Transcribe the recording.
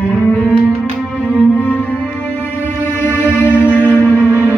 (no speech)